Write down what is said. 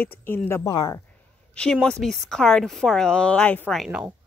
In the bar. She must be scarred for life right now.